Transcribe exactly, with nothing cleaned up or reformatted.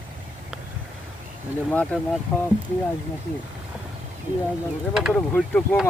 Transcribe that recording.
তাহলে মাঠে মাঠ খাওয়া পেঁয়াজ নাকি পেঁয়াজ? এবার তোর ভুঁইটা কম।